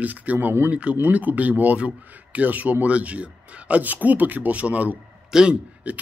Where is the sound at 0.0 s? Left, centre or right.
Right.